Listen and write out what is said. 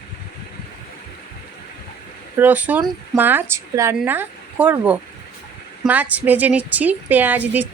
রসুন মাছ রান্না করব। মাছ ভেজে নিচ্ছি, পেঁয়াজ দিচ্ছি।